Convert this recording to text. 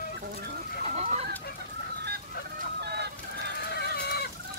(no speech)